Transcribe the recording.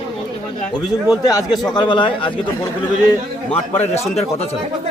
অভিযোগ বলতে আজকে সকালবেলায়, আজকে তো বড়কুলবেড়ি মাঠপাড়ায় রেশন দেওয়ার কথা ছিল।